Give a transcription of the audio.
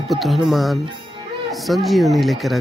पुत्र हनुमान संजीवनी लेकर।